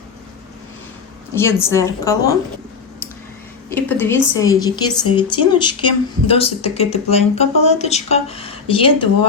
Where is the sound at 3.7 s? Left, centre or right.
Centre.